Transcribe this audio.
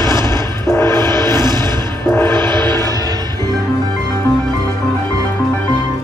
(no speech)